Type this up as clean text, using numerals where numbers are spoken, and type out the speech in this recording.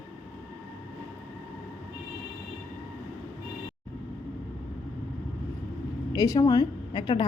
এই সময় একটা।